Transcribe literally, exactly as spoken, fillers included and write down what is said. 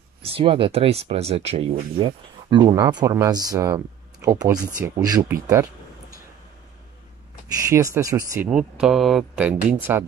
Ziua de treisprezece iulie, Luna formează opoziție cu Jupiter și este susținută tendința.